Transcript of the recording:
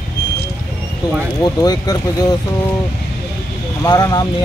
तो वो 2 एकड़ पे जो सो हमारा नाम नहीं।